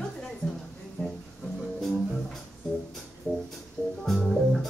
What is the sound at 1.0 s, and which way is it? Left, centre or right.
Music, left.